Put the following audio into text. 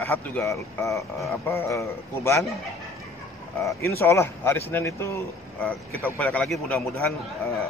Ahad juga kurban. Insya Allah hari Senin itu kita upayakan lagi, mudah-mudahan.